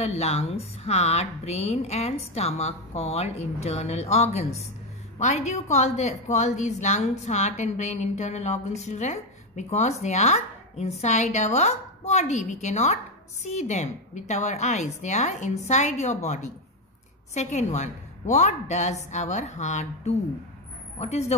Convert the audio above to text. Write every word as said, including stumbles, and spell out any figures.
Lungs, heart, brain and stomach called internal organs. Why do you call the, call these lungs, heart and brain internal organs, children? Because they are inside our body. We cannot see them with our eyes. They are inside your body. Second one, what does our heart do? What is the